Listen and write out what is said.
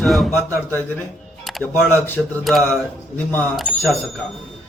ಮಾತನಾಡ್ತಾ ಇದ್ದೀನಿ, ಹೆಬ್ಬಾಳ ಕ್ಷೇತ್ರದ ನಿಮ್ಮ ಶಾಸಕ.